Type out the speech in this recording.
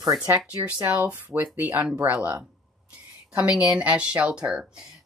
Protect yourself with the umbrella. Coming in as shelter.